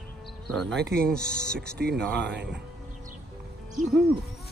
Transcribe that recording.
1969. Woohoo!